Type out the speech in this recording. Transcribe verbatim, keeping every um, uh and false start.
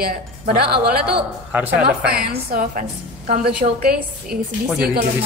Padahal awalnya tuh sama Harusnya ada fans. Fans, sama fans. Comeback showcase, ini sedih sih kalau Kok jadi jadi.